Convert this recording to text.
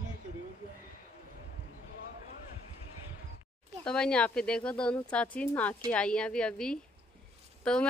तो भाई यहाँ पे देखो दोनों चाची नहा के आई हैं अभी अभी। तो मैं।